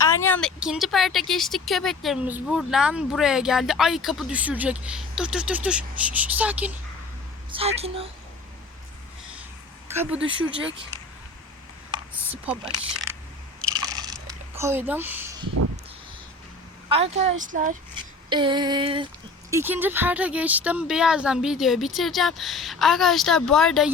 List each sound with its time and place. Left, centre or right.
0.0 s speech: centre
7.5 s a sound: centre
9.9 s speech: centre
11.9 s a sound: centre
13.7 s biting: centre
14.5 s speech: centre
16.9 s speech: centre
18.3 s a sound: centre
19.5 s speech: centre